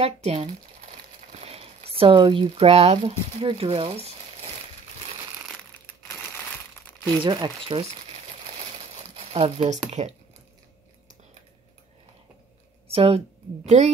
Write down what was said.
Checked in. So you grab your drills. These are extras of this kit. So